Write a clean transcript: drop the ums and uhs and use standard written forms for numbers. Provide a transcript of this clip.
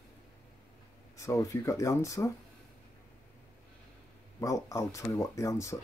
So if you've got the answer, well, I'll tell you what the answer